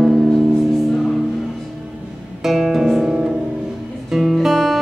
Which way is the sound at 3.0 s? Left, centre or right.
Right.